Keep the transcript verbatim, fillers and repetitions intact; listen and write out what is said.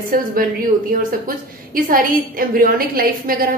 Vessels बन रही होती हैं और सब कुछ, ये सारी एम्ब्रियोनिक लाइफ में अगर हम।